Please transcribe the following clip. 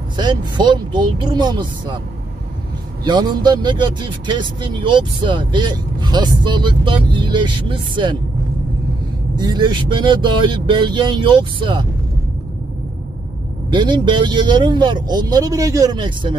Sen form doldurmamışsan, yanında negatif testin yoksa ve hastalıktan iyileşmişsen, iyileşmene dair belgen yoksa, benim belgelerim var, onları bile görmek istemem.